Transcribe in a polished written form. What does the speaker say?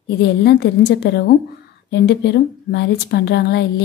இது எல்லாம் தெரிஞ்ச பிறகும் ரெண்டு பேரும் மேரேஜ் பண்ணுறாங்களா இல்லையா?